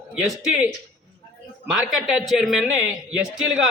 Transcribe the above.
ST market yard చైర్మన్ని ఎస్టీలుగా.